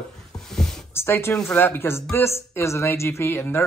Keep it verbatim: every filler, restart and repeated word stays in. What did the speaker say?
Stay tuned for that because this is an A G P and there